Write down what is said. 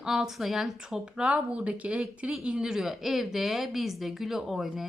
Altına, yani toprağa buradaki elektriği indiriyor. Evde biz de güle oynaya.